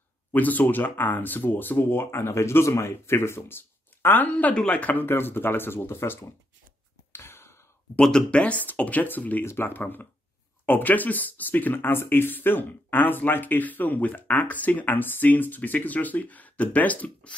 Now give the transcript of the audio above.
Winter Soldier and Civil War. Civil War and Avengers. Those are my favorite films. And I do like Guardians of the Galaxy as well, the first one. But the best, objectively, is Black Panther. Objectively speaking, as a film, as like a film with acting and scenes to be taken seriously, the best